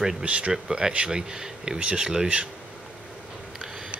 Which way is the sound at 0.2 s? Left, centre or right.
Right.